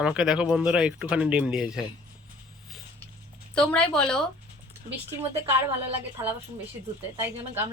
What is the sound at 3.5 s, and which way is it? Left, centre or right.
Speech, centre.